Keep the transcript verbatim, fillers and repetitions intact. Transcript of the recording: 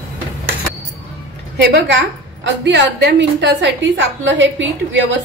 हे बघा, अगदी अर्ध्या मिनिटासाठीच आपलं हे पीठ व्यवस्थित.